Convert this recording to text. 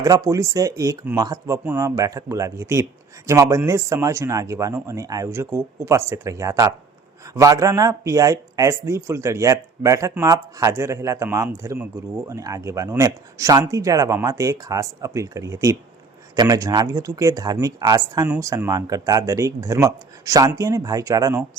વાગરા પોલીસે એક મહત્વપૂર્ણ બેઠક બોલાવી હતી, જેમાં બંને સમાજના આગેવાનો અને આયોજકો ઉપસ્થિત રહ્યા હતા. વાગરાના પીઆઈ એસડી ફુલતડિયાએ બેઠકમાં હાજર રહેલા તમામ ધર્મગુરુઓ અને આગેવાનોને શાંતિ જાળવવા માટે ખાસ અપીલ કરી હતી. તેમણે જણાવ્યું હતું કે ધાર્મિક આસ્થાનું સન્માન કરતા દરેક ધર્મ શાંતિ અને ભાઈચારાનો